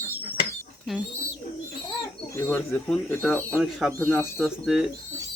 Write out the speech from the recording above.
এবার দেখুন, এটা অনেক সাবধানে আস্তে আস্তে।